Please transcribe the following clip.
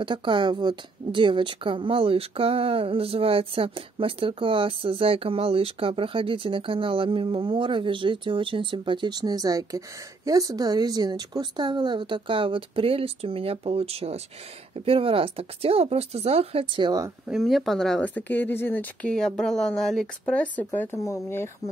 Вот такая вот девочка-малышка, называется мастер-класс «Зайка-малышка». Проходите на канал Амима Мора, вяжите очень симпатичные зайки. Я сюда резиночку ставила, и вот такая вот прелесть у меня получилась. Первый раз так сделала, просто захотела, и мне понравилось. Такие резиночки я брала на Алиэкспресс, и поэтому у меня их